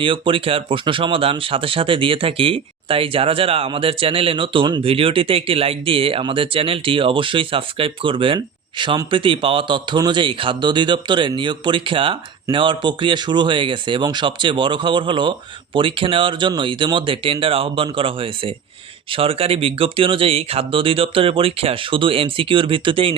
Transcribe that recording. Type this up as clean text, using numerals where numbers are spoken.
নিয়োগ পরীক্ষার প্রশ্ন সমাধান সাথে সাথে দিয়ে থাকি। তাই যারা যারা আমাদের চ্যানেলে নতুন, ভিডিওটিতে একটি লাইক দিয়ে আমাদের চ্যানেলটি অবশ্যই সাবস্ক্রাইব করবেন। সম্প্রতি পাওয়া তথ্য অনুযায়ী খাদ্য অধিদপ্তরের নিয়োগ পরীক্ষা নেওয়ার প্রক্রিয়া শুরু হয়ে গেছে এবং সবচেয়ে বড় খবর হলো, পরীক্ষা নেওয়ার জন্য ইতিমধ্যে টেন্ডার আহ্বান করা হয়েছে। সরকারি বিজ্ঞপ্তি অনুযায়ী খাদ্য অধিদপ্তরের পরীক্ষা শুধু এমসিকিউর ভিত্তিতেই।